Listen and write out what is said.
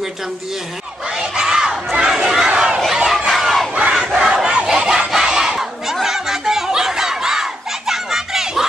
Ultimatum दिए हैं।